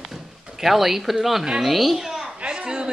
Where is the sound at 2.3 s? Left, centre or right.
Right.